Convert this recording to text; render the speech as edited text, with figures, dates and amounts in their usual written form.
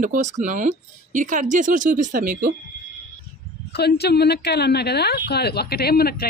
కోసుకుందాము. ఇది కట్ చేసి కూడా చూపిస్తాను మీకు. కొంచెం మునక్కాయలు అన్నా కదా, కాదు ఒకటే మునక్కాయ.